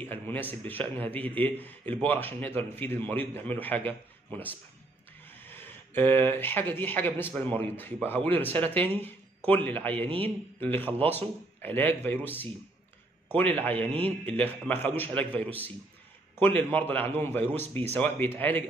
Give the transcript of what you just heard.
المناسب بشأن هذه البؤر عشان نقدر نفيد المريض، نعمله حاجة مناسبة. الحاجة دي حاجة بالنسبة للمريض. يبقى هقول الرسالة تاني: كل العيانين اللي خلصوا علاج فيروس سي، كل العيانين اللي ما خدوش علاج فيروس سي، كل المرضى اللي عندهم فيروس بي سواء بيتعالج.